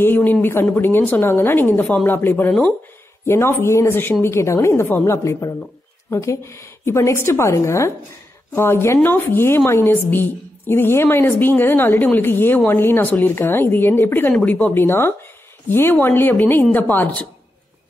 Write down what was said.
A union B கண்டுபிடிங்கன்னு சொன்னாங்கன்னா நீங்க இந்த ஃபார்முலா அப்ளை பண்ணணும். N of A intersection B கேட்டாங்கன்னா இந்த ஃபார்முலா அப்ளை பண்ணணும். ஓகே, இப்போ நெக்ஸ்ட் பாருங்க, n of A minus B. இது ஏ மைனஸ் பிங்கிறது நான் ஆல்ரெடி உங்களுக்கு ஏ ஒன்லி நான் சொல்லியிருக்கேன். இது எப்படி கண்டுபிடிப்போம் அப்படின்னா, ஏ ஒன்லி அப்படின்னா இந்த பார்ட்.